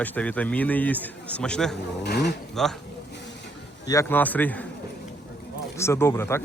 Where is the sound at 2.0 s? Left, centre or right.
Left.